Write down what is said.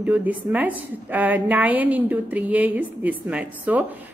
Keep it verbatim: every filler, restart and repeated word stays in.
Into this much, uh, nine into three A is this much. So